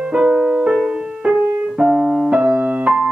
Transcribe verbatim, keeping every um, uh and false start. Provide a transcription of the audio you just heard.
(no speech)